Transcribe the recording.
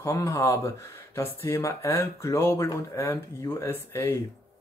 Habe. Das Thema AMP Global und AMP USA.